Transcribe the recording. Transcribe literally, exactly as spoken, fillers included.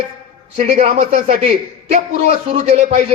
शिर्डी ग्रामस्थांसाठी, ते पूर्व सुरू केले पाहिजे.